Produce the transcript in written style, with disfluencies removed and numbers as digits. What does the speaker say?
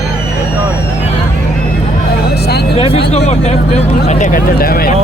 అంటే కట్టే.